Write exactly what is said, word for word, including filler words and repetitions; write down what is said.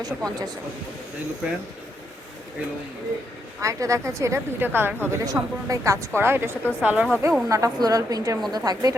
ছয়শো পঞ্চাশে। এই হলো প্যান্ট, এই হলো ওড়না। আরেকটা দেখাচ্ছি, এটা দুইটা কালার হবে। এটা সম্পূর্ণটাই কাজ করা, এটার সাথেও সালোয়ার হবে, ওড়নাটা ফ্লোরাল প্রিন্টের মধ্যে থাকবে। এটা।